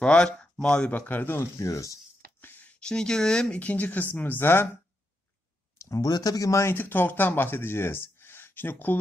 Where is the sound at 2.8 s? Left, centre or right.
Centre; by 4.6 s left.